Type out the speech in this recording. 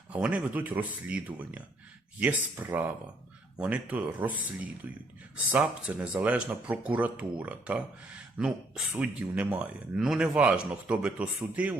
А вони ведуть розслідування. Є справа, вони то розслідують. САП – це незалежна прокуратура. Та? Ну, суддів немає. Ну, неважно, хто би то судив.